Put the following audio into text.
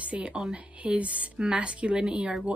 Say on his masculinity or what.